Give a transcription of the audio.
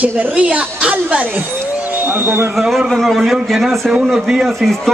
Echeverría Álvarez. Al gobernador de Nuevo León, quien hace unos días instó.